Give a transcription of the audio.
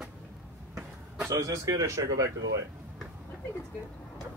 So is this good or should I go back to the white? I think it's good.